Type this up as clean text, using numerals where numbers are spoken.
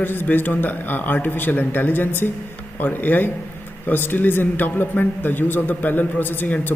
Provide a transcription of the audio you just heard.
Is based on the artificial intelligence or AI. So still is in development. The use of the parallel processing and.